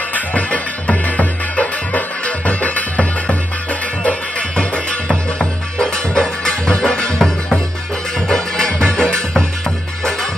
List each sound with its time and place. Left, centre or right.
0.1 s music: left
5.4 s music: centre
7.2 s music: centre